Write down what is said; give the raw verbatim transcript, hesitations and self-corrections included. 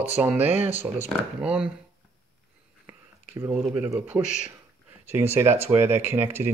On there, so I'll just pop him on, give it a little bit of a push. So you can see that's where they're connected.